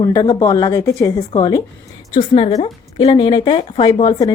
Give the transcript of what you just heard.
గుండ్రంగా బాల్ లాగా అయితే చేసేసుకోవాలి. చూస్తున్నారు కదా, ఇలా నేనైతే 5 బాల్స్ అనేది.